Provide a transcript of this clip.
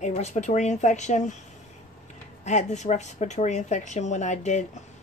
A respiratory infection. I had this respiratory infection when I did.